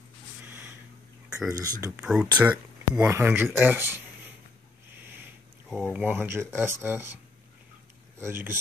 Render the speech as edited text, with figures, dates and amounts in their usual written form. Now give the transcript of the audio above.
Okay, this is the Protec 100S or 100SS. As you can